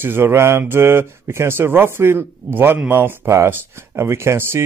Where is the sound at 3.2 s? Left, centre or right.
Right.